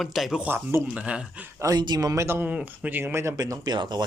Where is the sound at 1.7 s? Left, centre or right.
Right.